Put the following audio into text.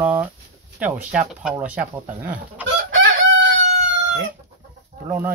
Tej zaum 7 phau los 7 phau tawm na. Tus lau no.